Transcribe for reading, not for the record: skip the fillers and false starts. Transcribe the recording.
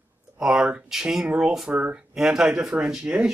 Our chain rule for antidifferentiation.